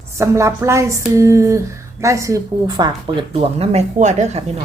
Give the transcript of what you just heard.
สำหรับรายชื่อผู้ฝากเปิดดวงนำแม่ครัวเด้อค่ะพี่น้อง